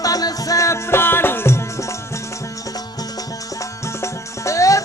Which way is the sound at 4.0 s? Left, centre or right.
Left.